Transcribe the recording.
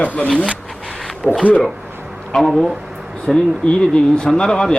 Kitaplarını okuyorum. Ama bu senin iyi dediğin insanlar var ya.